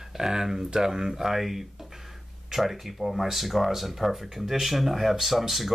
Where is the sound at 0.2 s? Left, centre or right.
Centre.